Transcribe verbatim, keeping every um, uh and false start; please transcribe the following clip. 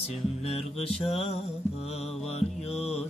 Mevsimler kışa varıyor.